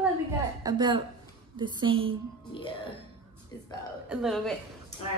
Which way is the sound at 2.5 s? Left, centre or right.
Centre.